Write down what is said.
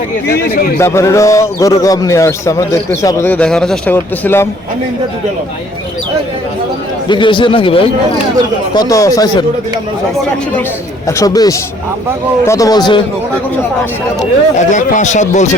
ব্যাপারীরাও গরু কম নিয়ে আসছে, আমরা দেখতেছি, আপনাদেরকে দেখানোর চেষ্টা করতেছিলাম। বিক্রি হয়েছে নাকি ভাই? কত চাইছেন? 120। কত বলছে? 1 লাখ 5-7 বলছে।